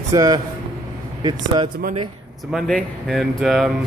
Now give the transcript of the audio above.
It's a Monday. It's a Monday, and